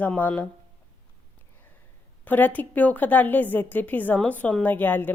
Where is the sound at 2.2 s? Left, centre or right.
Left.